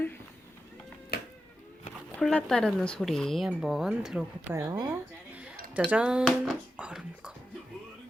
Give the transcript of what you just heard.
콜라 따르는 소리 한번 들어볼까요? 짜잔! 얼음컵.